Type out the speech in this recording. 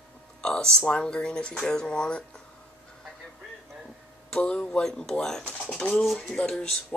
Slime green if you guys want it. Blue, white, and black. Blue letters,